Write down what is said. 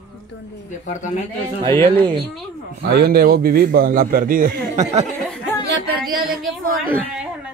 Departamento de Ahí, Eli, ahí donde vos vivís, la perdida. ¿La perdida de qué forma?